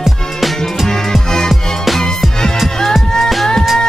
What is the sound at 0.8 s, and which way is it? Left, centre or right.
Music, centre.